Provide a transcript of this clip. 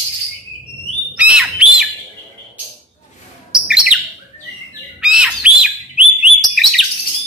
(no speech)